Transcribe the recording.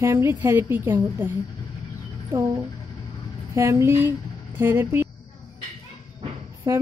Family therapy क्या होता है? तो फैमिली थेरेपी।